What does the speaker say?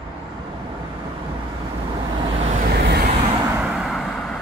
(no speech)